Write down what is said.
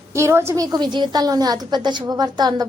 ఈ రోజు మీకు మీ జీవితంలోని అతిపెద్ద శుభవార్త.